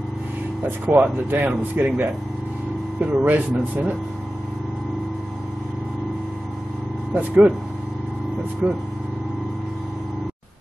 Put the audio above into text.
That's quietened it down. It was getting that bit of resonance in it. That's good. That's good.